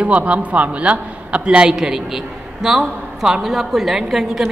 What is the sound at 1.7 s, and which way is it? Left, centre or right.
A man's voice, centre.